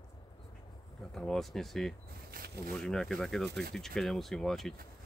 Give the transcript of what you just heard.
A tam vlastne si odložím nejaké takéto tri tyčke, nemusím vláčiť.